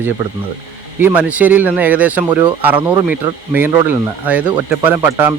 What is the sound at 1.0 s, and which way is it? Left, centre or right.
Speech, centre.